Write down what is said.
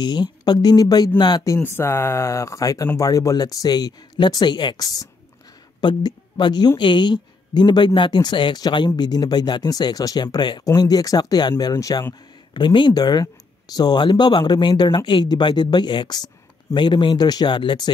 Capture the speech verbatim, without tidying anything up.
Pag dinivide natin sa kahit anong variable, let's say, let's say x. Pag, pag yung A, dinivide natin sa x, tsaka yung b, dinivide natin sa x. So, syempre, kung hindi eksakto yan, meron siyang remainder. So, halimbawa, ang remainder ng A divided by x, may remainder siya, let's say,